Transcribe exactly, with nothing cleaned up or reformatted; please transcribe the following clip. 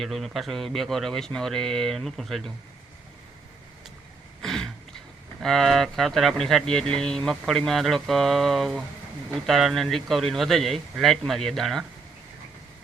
પાછું બે વાર વયસમાં વરે નહોતું છાંટ્યું. આ ખાતર આપણી છાંટીએ એટલે મગફળીમાં થોડોક ઉતારાને રિકવરીને વધે જાય, લાઇટમાં રહીએ દાણા.